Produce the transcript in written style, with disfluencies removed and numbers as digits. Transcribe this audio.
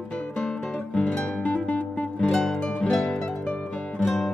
(no speech)